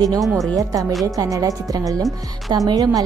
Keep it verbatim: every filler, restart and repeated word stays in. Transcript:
ദിനോ മോറിയ തമിഴ്, കന്നഡ ചിത്രങ്ങളിലും തമിഴ്.